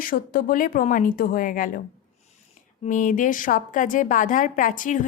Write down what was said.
সত্য বলে প্রমাণিত হয়ে গেল। মেয়েদের সব কাজে বাধার প্রাচীর।